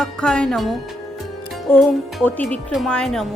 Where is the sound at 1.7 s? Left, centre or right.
Centre.